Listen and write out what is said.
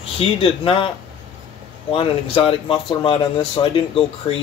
He did not want an exotic muffler mod on this, so I didn't go crazy.